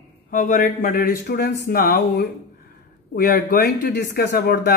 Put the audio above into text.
However, my dear students, now we are going to discuss about the